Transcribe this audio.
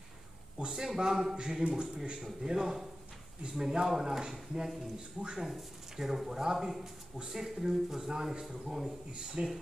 Vsem vam želim uspešno delo, izmenjavo naših mnenj in izkušenj ter uporabi vseh trenutno znanih strokovnih izsledkov.